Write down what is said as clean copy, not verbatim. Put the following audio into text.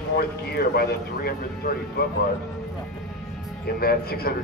Fourth gear by the 330-foot mark in that 600.